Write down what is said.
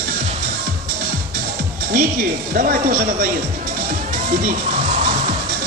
Ники, давай тоже на заезд. Иди.